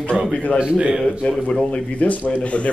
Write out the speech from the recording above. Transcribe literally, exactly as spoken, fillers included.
Probably gonna Too, because I knew that it, that it stay, it's like. would only be this way and it would never.